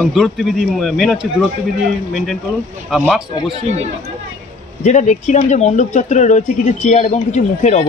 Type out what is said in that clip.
দূরত্ববিধি main হচ্ছে, দূরত্ববিধি maintain করুন আর mask অবশ্যই পরুন। যেটা দেখছিলাম যে মণ্ডপ চত্বরে রয়েছে কিছু চেয়ার এবং কিছু মুখের।